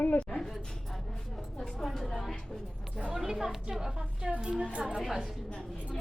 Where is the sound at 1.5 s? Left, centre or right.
Left.